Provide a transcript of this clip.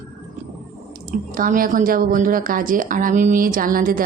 তো আমি এখন যাব বন্ধুরা কাজে, আর আমি মেয়ে জানলা দিয়ে।